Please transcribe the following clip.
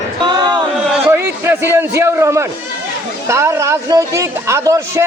শহীদ president Ziaur Rahman তার রাজনৈতিক আদর্শে।